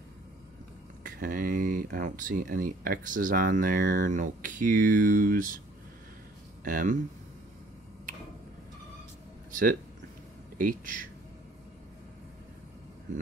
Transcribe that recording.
Okay, I don't see any X's on there, no Q's. M. That's it. H.